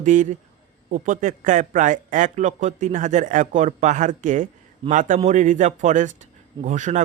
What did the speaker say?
নদীর উপত্যকায় প্রায় 1,03,000 একর পাহাড়কে মাতামুহুরী রিজার্ভ ফরেস্ট ঘোষণা।